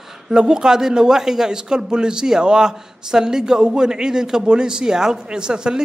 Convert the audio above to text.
Lagu qaaday nawaaxiga Iskool Bolisia oo ah saldhigga ugu weyn ciidanka booliisiya.